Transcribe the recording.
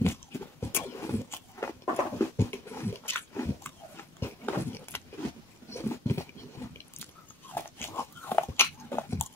(no speech)